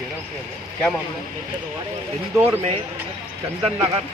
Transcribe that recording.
क्या मामला है? इंदौर में चंदन नगर।